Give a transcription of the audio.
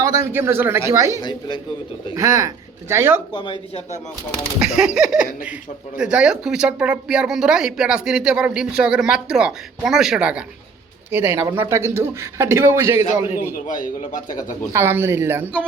দামি কেমনে চলে নাকি ভাই? হাই প্ল্যান কবুতর তাই। হ্যাঁ, তো যাই হোক। কমাই দিছি আর তা কমানো নাকি ছটপট। তো যাই হোক, খুবই চটপট পেয়ার বন্ধুরা, এই পেয়ার আজকে নিতে পারবেন ডিম সহকারে মাত্র 1500 টাকা। এই দেখেন, আবার নটটা কিন্তু ডিমে বসে গেছে অলরেডি। কবুতর ভাই, এগুলো বাচ্চা কাচ্চা করছে। আলহামদুলিল্লাহ।